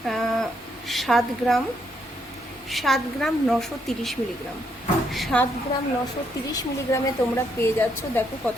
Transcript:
7 গ্রাম, 7 গ্রাম 930 milligram, 7 গ্রাম 930 মিলিগ্রামে তোমরা পেয়ে যাচ্ছ। দেখো কত।